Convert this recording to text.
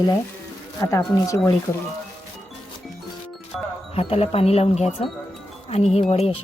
आहे. आता आपण याचे वडे करूया. हाताला पाणी लावून घ्यायचं आणि हे वडे असे.